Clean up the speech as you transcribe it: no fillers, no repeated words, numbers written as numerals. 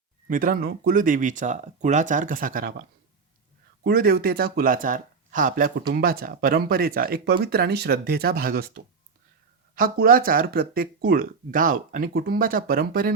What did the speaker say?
मित्रांनो, कुलदेवीचा कुळाचार कसा करावा? कुळदेवतेचा कुलाचार हा आपल्या कुटुंबाच्या परंपरेचा एक पवित्र आणि श्रद्धेचा भाग असतो. हा कुळाचार प्रत्येक कुळ, गाव आणि कुटुंबाच्या परंपरेनुसार.